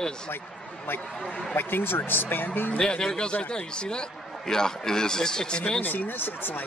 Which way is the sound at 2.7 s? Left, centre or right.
Left.